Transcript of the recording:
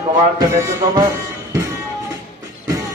कुमार के नेतृत्व में।